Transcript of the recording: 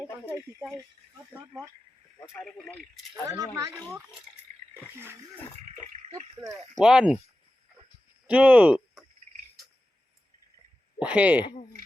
รถมาอยู่ One, two โอเค.